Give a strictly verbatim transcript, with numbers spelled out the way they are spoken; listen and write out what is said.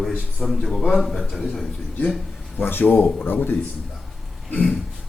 오의 십삼 제곱은 몇 자리 자연수인지 구하시오 라고 되어 있습니다.